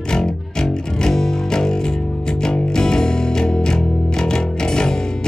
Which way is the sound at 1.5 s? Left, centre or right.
Left.